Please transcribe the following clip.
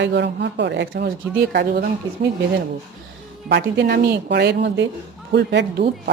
গরম হওয়ার পর 1 চামচ ঘি দিয়ে কাজু বাদাম কিশমিশ ভেজে নেব। বাটিতে নামিয়ে কড়াইয়ের মধ্যে ফুল ফ্যাট দুধ।